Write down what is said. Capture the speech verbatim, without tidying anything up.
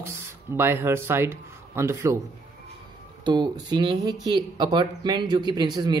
By her side on the floor. तो scene ये है कि अपार्टमेंट जो कि प्रिंसेस।